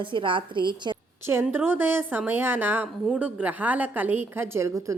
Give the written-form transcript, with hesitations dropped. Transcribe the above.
రాత్రి చంద్రోదయ సమయాన మూడు గ్రహాల కలయిక జరుగుతుంది.